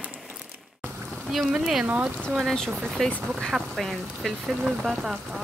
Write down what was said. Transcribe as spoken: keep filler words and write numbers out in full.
اليوم ملي نوضت وأنا نشوف الفيسبوك حاطين الفلفل والبطاطا.